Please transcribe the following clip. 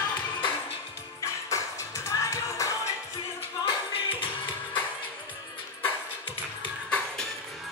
Why you wanna trip on me?